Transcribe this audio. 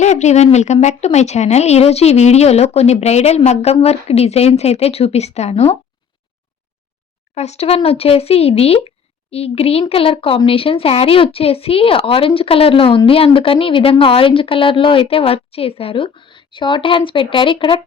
Hello everyone, welcome back to my channel. ఈరోజు ఈ వీడియోలో కొన్ని బ్రైడల్ మగ్గం వర్క్ డిజైన్స్ అయితే చూపిస్తాను. ఫస్ట్ వన్ వచ్చేసి ఇది. ఈ green colour combination sari వచ్చేసి ఆరెంజ్ కలర్లో ఉంది. అందుకని ఈ విధంగా ఆరెంజ్ కలర్లో అయితే వర్క్ చేశారు. షార్ట్ హ్యాండ్స్ పెట్టారు. ఇక్కడ.